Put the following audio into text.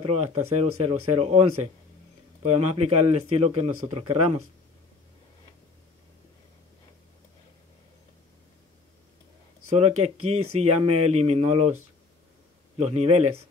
Hasta 00011. Podemos aplicar el estilo que nosotros querramos. Solo que aquí sí ya me eliminó los niveles.